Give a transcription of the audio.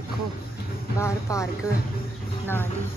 دیکھو باہر پارک نال ہی۔